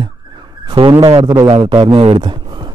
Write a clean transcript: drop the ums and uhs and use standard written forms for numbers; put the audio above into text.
Phone కూడా పడతలేదు అది టైర్ మీద పెడితే.